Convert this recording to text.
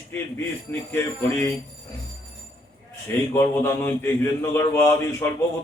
বীজ নিক্ষেপ করি। সেই গর্ভধান হইতে হিরণ্যগর্ভ আদি সর্বভূত।